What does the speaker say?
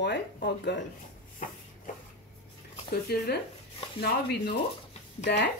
Boy or girl. So children, now we know that.